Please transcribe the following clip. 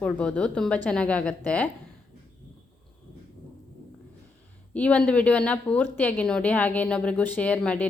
ಕೊಡ್ಬೋದು, ತುಂಬ ಚೆನ್ನಾಗಾಗತ್ತೆ. ಈ ಒಂದು ವಿಡಿಯೋನ ಪೂರ್ತಿಯಾಗಿ ನೋಡಿ, ಹಾಗೆ ಇನ್ನೊಬ್ರಿಗೂ ಶೇರ್ ಮಾಡಿ.